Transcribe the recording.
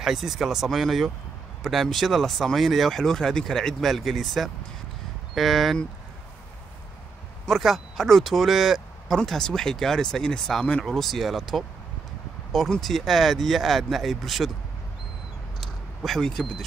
Xaysiiska la samaynayo, barnaamijyada la samaynaya, waxaa loo raadin karaa cid maalgelisa. Marka hadhow toole xaruntaasi waxay gaadhaysaa inay saameyn culus yeelato oo runtii aad iyo aadna ay bulshadu wax weyn ka beddesho.